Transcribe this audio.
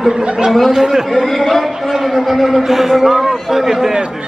Oh, fucking dead, dude.